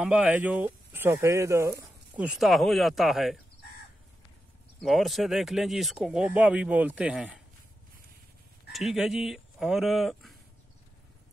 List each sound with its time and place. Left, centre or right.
0.0 s speech: centre
4.8 s speech: centre
8.7 s speech: centre